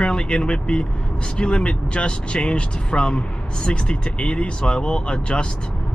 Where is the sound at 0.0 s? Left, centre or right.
Left.